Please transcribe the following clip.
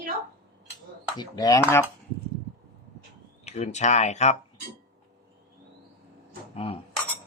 พริกแดงครับ คืนช่ายครับ